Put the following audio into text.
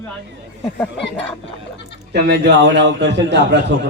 તમે જો આવું ને આવું કરશો ને તો આપણા છોકરા.